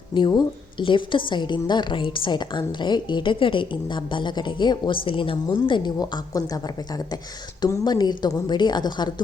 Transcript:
ನೀವು ಲೆಫ್ಟ್ ಸೈಡಿಂದ right side, ಅಂದರೆ ಎಡಗಡೆಯಿಂದ ಬಲಗಡೆಗೆ ಹೊಸಲಿನ ಮುಂದೆ ನೀವು ಹಾಕ್ಕೊತ ಬರಬೇಕಾಗತ್ತೆ. ತುಂಬ ನೀರು ತೊಗೊಬೇಡಿ, ಅದು ಹರಿದು.